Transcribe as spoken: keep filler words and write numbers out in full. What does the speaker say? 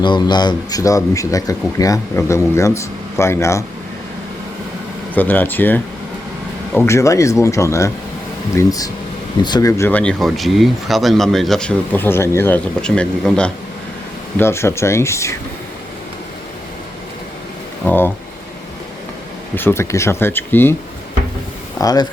No, na, przydałaby mi się taka kuchnia, prawdę mówiąc. Fajna. W kwadracie. Ogrzewanie jest włączone, więc, więc sobie ogrzewanie chodzi. W Haven mamy zawsze wyposażenie. Zaraz zobaczymy, jak wygląda dalsza część. O, tu są takie szafeczki, ale w